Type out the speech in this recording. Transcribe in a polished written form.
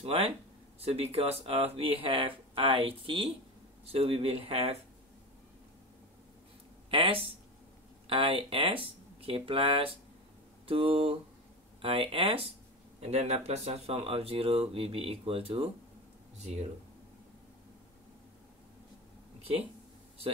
1. So because of we have IT, so we will have S I S, okay, plus 2 I S, and then Laplace transform of 0 will be equal to 0. Okay, so.